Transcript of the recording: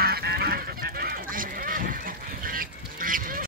(no speech)